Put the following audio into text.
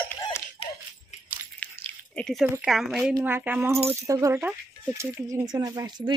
ଏଠି ସବୁ କାମ, ଏଇ ନୂଆ କାମ ହେଉଛି ତ ଘରଟା, ସେଥିରେ କିଛି ଜିନିଷ ନେବା ପାଇଁ ଆସିଛୁ।